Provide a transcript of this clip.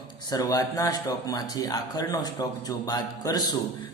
શરૂઆતના સ્ટોકમાંથી આખરનો સ્ટોક જો બાદ કરશું.